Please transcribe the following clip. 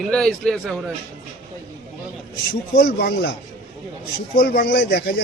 रहा है, इसलिए ऐसा हो रहा है। সুফল বাংলা, সুফল বাংলায় দেখা।